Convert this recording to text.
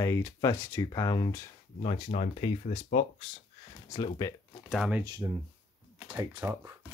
Paid £32.99p for this box. It's a little bit damaged and taped up.